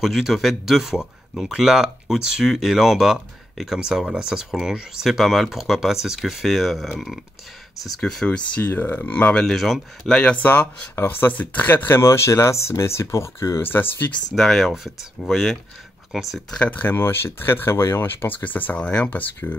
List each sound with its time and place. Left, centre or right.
0.0 s speech: centre
8.5 s speech: left
9.4 s speech: centre
10.1 s speech: centre; by 14.1 s left
14.3 s speech: centre
16.5 s speech: left